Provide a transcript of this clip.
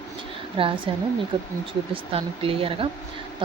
రాశాను, మీకు చూపిస్తాను క్లియర్గా.